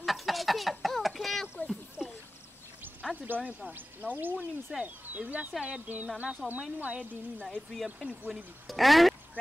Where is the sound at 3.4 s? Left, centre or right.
Right.